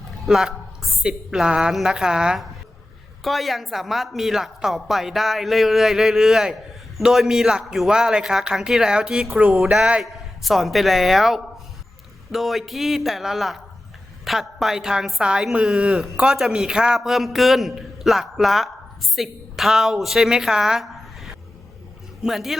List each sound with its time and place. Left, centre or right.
0.3 s a sound: centre
1.0 s a woman's voice: centre
3.2 s a woman's voice: centre
10.0 s a woman's voice: centre